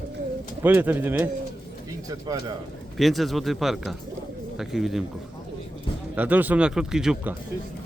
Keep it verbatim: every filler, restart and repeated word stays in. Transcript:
Po ile te widymy? pięćset para. pięćset złotych parka. Takich widymków. A to już są na krótkich dzióbkach.